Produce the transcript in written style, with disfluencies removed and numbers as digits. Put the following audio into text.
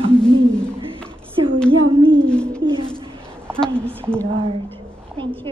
Yummy. So yummy. Yeah. Hi, sweetheart. Thank you.